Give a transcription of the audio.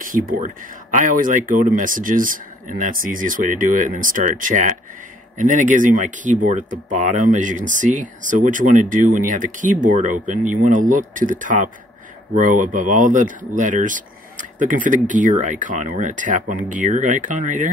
Keyboard. I always like go to messages, and that's the easiest way to do it, and then start a chat. And then it gives me my keyboard at the bottom, as you can see. So what you want to do when you have the keyboard open, you want to look to the top row above all the letters, looking for the gear icon. And we're going to tap on gear icon right there.